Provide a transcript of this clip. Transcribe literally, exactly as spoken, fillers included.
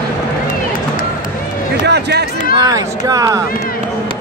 Good job, Jackson. Nice job.